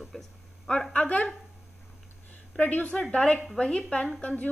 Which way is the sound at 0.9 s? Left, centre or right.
Left.